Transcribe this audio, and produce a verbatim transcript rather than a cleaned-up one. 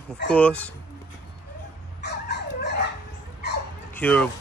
Of course. Cure of